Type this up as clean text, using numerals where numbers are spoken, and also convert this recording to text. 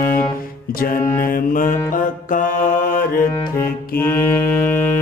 जन्म अकारथ की।